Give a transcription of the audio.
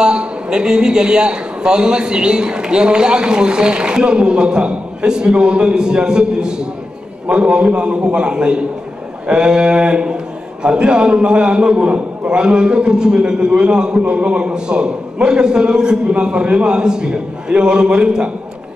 La dhiirigeliya Faadumo Siciid iyo Roode Cabdi Muuse. Sida muuqata, xisbiga Waddani siyaasaddiisu mar waa mid aanu ku qanacnay. Haddii aanu nahay annaguna waxaanu ka turjumaynaa dadweynaha ku nool gobolka Sool, mar kastana u gudbinaa fariimaha xisbiga iyo horumarinta.